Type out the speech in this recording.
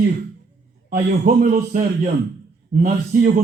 А його милосердя на всі його.